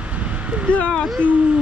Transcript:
Да, ты.